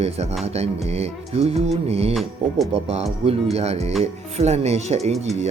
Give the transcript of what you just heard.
စကားအတိုင်းပဲရိုးရိုးနဲ့ပေါ့ပေါ့ပါးပါးဝတ်လို့ရတဲ့ flat နဲ့ရှပ်အင်္ကျီတွေ။